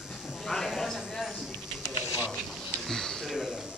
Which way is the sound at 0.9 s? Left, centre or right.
Centre.